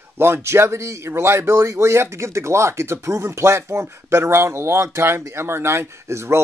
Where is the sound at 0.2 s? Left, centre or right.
Right.